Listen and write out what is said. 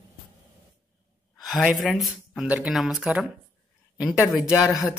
Hi friends, అందరికీ నమస్కారం. Inter విద్యార్హత.